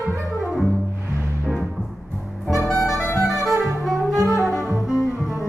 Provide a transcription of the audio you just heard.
(no speech)